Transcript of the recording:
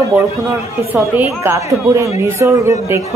বৰষুণৰ পিছতেই গাঁতবোৰে নিজৰ ৰূপ দেখুওৱা।